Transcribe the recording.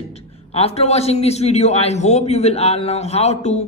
After watching this video, I hope you will all know how to